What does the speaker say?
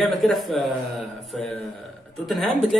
بيعمل كده في توتنهام بتلاقي.